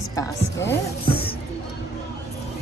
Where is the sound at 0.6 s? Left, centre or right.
Left.